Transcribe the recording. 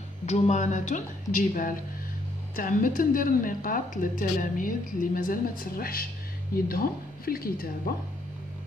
جمانة جبال. تعمدت ندير النقاط للتلاميذ اللي مازال ما تسرحش يدهم في الكتابة.